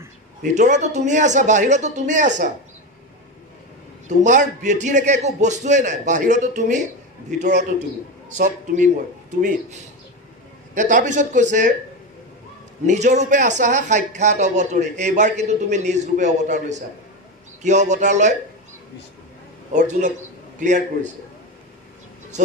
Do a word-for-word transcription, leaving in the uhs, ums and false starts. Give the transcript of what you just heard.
ভিতৰতো তুমিয়ে আছা, বাহিৰতো তুমিয়ে আছা। তোমাৰ ব্যতিৰেকে একো বস্তুৱে নাই। বাহিৰতো তুমি, ভিতৰতো তুমি, চব তুমি, মই তুমি। তাৰপিছত কৈছে, নিজ ৰূপে আছাহা সাক্ষাৎ অৱতৰী। এইবাৰ কিন্তু তুমি নিজ ৰূপে অৱতাৰ লৈছা। কিয় অৱতাৰ লয়? অৰ্জুনক ক্লিয়াৰ কৰিছে।